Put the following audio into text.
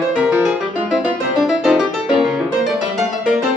(no speech)